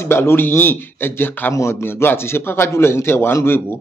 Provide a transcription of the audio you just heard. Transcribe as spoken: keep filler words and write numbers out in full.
Gbà lórí yín. Ẹ jẹ́ ká mọ̀ gbìyànjú àti ṣe, pápá jùlọ ẹ̀yin tẹ́ wà ń lo èbó.